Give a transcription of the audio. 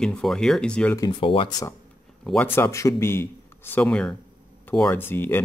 Looking for here is you're looking for WhatsApp. WhatsApp should be somewhere towards the end.